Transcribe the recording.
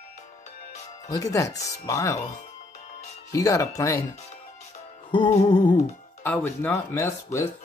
Look at that smile. He got a plane. Ooh, I would not mess with